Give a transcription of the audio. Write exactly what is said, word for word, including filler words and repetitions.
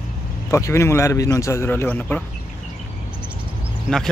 पक्कै पनि मुलाएर बिच्नुहुन्छ हजुरहरूले भन्नु पर्यो। नखे।